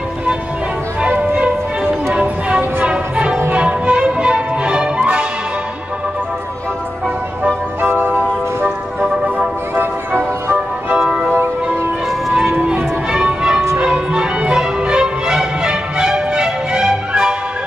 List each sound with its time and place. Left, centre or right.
1.0 s music: right
7.8 s music: right
8.6 s music: centre
9.8 s music: right
11.0 s music: centre
12.5 s music: right
13.1 s music: centre